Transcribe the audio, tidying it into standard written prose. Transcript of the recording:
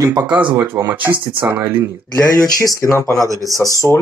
Будем показывать вам, очистится она или нет. Для ее очистки нам понадобится соль.